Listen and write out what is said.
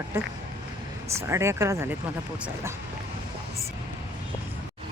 वाटतं. 11:30 झालेत मला पोचायला.